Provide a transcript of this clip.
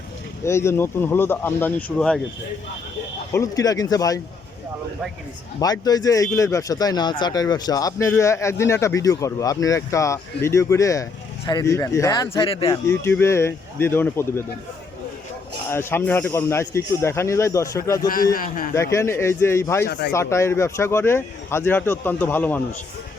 এই যে নতুন হলুদ আমদানি শুরু হয়ে গেছে। হলুদ কিরা কিনছে ভাই? ভাই তো এই যে এইগুলোর ব্যবসা, তাই না? চাটার ব্যবসা। আপনার একদিন একটা ভিডিও করবো, আপনার একটা ভিডিও করে ছাড়ে দিবেন, দেন, ছাড়ে দেন। ইউটিউবে দিয়ে দেবেন প্রতিবেদন। সামনের হাটে করবেন না, আজকে একটু দেখা নিয়ে যায় দর্শকরা যদি দেখেন, এই যে এই ভাই চাটাইয়ের ব্যবসা করে হাজিরহাটে, অত্যন্ত ভালো মানুষ।